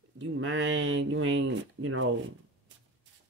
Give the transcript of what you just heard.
You mine, you ain't, you know.